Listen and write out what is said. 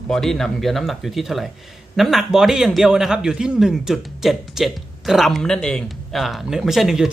Body น้ำเดียวน้ำหนักอยู่ที่เท่าไหร่ น้ำหนัก body อย่างเดียวนะครับ อยู่ที่ 1.77 กรัมนั่นเอง ไม่ใช่